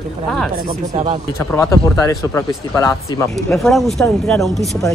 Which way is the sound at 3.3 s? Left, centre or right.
Centre.